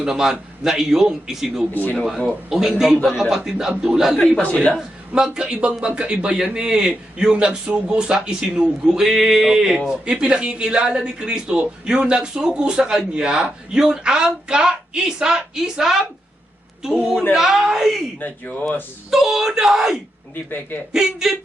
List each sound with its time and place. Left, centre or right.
0.0 s a man's voice: centre
1.7 s speech: left
2.5 s a man's voice: centre
4.5 s a man's voice: left
5.1 s a man's voice: centre
9.0 s a man's voice: centre
18.2 s speech: left
19.1 s a man's voice: centre
20.3 s speech: left
20.9 s a man's voice: centre